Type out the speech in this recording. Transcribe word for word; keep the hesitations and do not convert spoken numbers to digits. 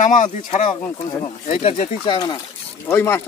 আমার দিয়ে ছাড়া এখন কমসে কম এইটা যেতেই চাইবে না ওই মাছটা।